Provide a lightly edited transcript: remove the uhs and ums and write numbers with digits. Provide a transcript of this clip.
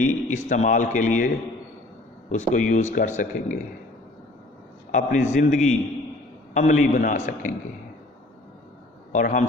इस्तेमाल के लिए उसको यूज़ कर सकेंगे, अपनी ज़िंदगी अमली बना सकेंगे। और हम।